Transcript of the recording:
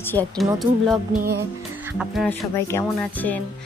একটা নতুন ব্লগ নিয়ে। আপনারা সবাই কেমন আছেন?